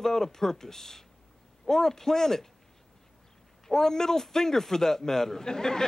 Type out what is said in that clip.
Without a purpose. Or a planet. Or a middle finger for that matter.